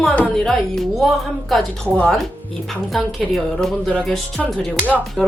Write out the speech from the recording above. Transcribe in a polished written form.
아니라 이 우아함까지 더한 이 방탄 캐리어 여러분들에게 추천드리고요.